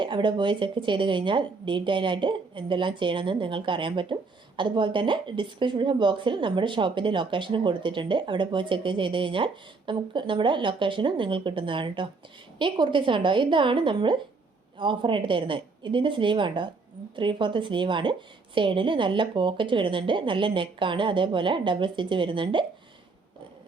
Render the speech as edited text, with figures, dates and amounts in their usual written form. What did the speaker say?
അവിടെ പോയി ചെക്ക് ചെയ്ത് കഴിഞ്ഞാൽ ഡീറ്റെയിൽ ആയിട്ട് എന്തെല്ലാം ചെയ്യണമെന്ന് നിങ്ങൾക്ക് അറിയാൻ പറ്റും. അതുപോലെ തന്നെ ഡിസ്ക്രിപ്ഷൻ ബോക്സിൽ നമ്മുടെ ഷോപ്പിന്റെ ലൊക്കേഷനും കൊടുത്തിട്ടുണ്ട്. അവിടെ പോയി ചെക്ക് ചെയ്ത് കഴിഞ്ഞാൽ നമുക്ക് നമ്മുടെ ലൊക്കേഷനും നിങ്ങൾ കിട്ടുന്നതാണ് കേട്ടോ. ഈ കുർത്തീസ് കണ്ടോ, ഇതാണ് നമ്മൾ ഓഫറായിട്ട് തരുന്നത്. ഇതിന്റെ സ്ലീവ് കണ്ടോ, 3/4 സ്ലീവാണ്. സൈഡിൽ നല്ല പോക്കറ്റ് വരുന്നുണ്ട്, നല്ല നെക്കാണ്, അതേപോലെ ഡബിൾ സ്റ്റിച്ച് വരുന്നുണ്ട്.